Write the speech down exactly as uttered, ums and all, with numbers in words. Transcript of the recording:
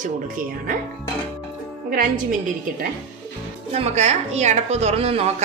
കൊടുക്കുകയാണ്. നമുക്കൊരു അഞ്ച് മിനിറ്റ് ഇരിക്കട്ടെ. നമുക്ക് ഈ അടപ്പ് തുറന്ന് നോക്കാം.